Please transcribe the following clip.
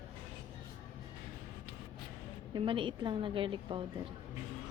Yung maliit lang na garlic powder.